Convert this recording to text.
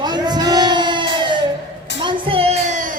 만세! 만세!